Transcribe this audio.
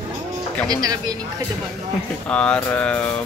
কেমন? টাকা বিরিয়ানি খেতে পারবো। আর।